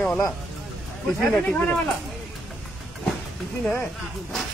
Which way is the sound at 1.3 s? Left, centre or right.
Centre.